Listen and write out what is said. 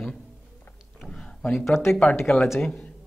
भने प्रत्येक पार्टिकललाई चाहिँ।